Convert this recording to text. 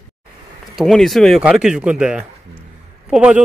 동원이 있으면 이거 가르쳐 줄 건데. 뽑아줘.